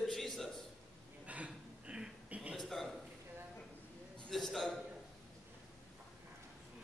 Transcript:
Jesus? ¿Dónde están? ¿Dónde están?